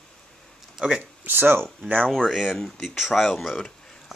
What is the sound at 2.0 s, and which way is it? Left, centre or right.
Speech, centre.